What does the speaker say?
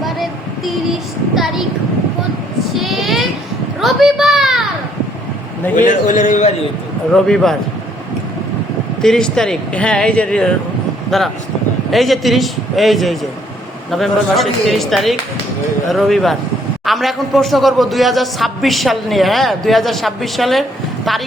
নভেম্বরের 30 তারিখ হচ্ছে রবিবার। নাকি? রবিবার 30 তারিখ। হ্যাঁ, এই যে দাঁড়া, এই যে 30, এই যে নভেম্বর মাসের 30 তারিখ রবিবার। আমরা এখন প্রশ্ন করব 2026 সাল নিয়ে। হ্যাঁ, 2026 সালের তারিখ।